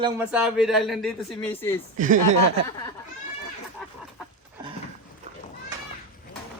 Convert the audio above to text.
Lang masabi dahil nandito si Mrs.